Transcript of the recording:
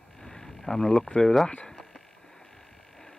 Having a look through that.